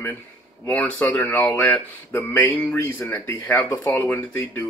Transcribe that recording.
Lauren Southern and all that, the main reason that they have the following that they do.